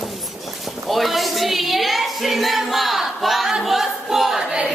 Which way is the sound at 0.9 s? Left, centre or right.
Centre.